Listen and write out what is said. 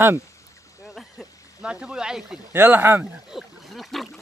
حامد. ما تبوي عليك. يلا حامد.